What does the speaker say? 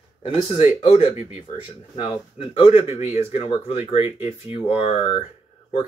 And this is a OWB version. Now, an OWB is going to work really great if you are working